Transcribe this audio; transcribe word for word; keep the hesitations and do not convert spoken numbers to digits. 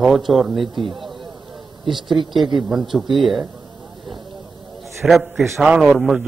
सोच और नीति इस तरीके की बन चुकी है, सिर्फ किसान और मजदूर।